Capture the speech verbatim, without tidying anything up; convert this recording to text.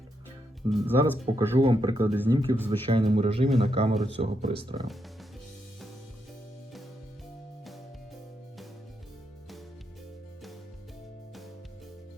Зараз покажу вам приклади знімків в звичайному режимі на камеру цього пристрою.